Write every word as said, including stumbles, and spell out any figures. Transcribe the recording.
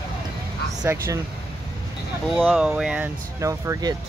section below, and don't forget.